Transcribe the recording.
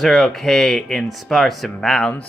Are okay in sparse amounts.